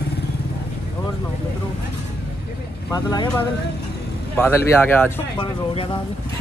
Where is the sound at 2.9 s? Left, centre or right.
Centre.